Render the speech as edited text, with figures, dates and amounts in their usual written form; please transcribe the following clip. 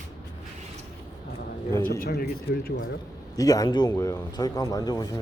아, 얘가 네, 접착력이 덜 좋아요? 이게 안 좋은 거예요. 저희 거 한번 만져보시면.